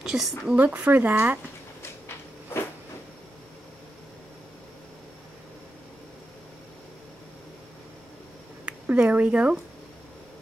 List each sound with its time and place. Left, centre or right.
0.0 s a woman's voice: centre
0.6 s speech: right
8.6 s speech: right